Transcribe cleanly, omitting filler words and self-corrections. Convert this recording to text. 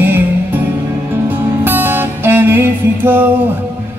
And if you go.